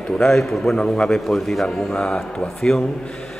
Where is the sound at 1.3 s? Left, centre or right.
Centre.